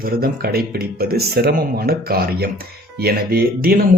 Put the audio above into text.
விரதம் கடைபிடிப்பது சிரமமான காரியம். எனவே தினமும்